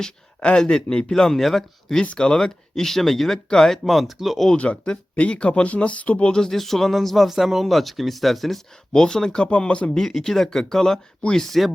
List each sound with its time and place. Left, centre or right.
0.3 s speech: left
0.6 s speech: centre
2.1 s speech: centre
3.8 s speech: centre
4.5 s speech: left
6.3 s speech: centre
7.3 s speech: centre
8.9 s speech: centre
9.5 s speech: left
9.9 s speech: centre